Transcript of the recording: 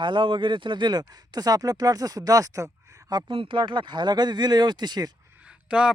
खायला वगैरे त्याला दिलं, तसं आपल्या प्लॉटचं सुद्धा असतं. आपण प्लॉटला खायला कधी दिलं व्यवस्थितशीर तर.